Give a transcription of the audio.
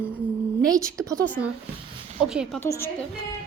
Ne çıktı? Patos mu? Okey, patos çıktı.